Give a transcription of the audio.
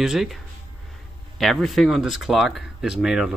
Music. Everything on this clock is made out of